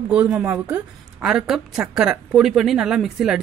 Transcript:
கோதுமை மாவுக்கு அரை கப் சர்க்கரை பொடி பண்ணி நல்லா மிக்சியில்.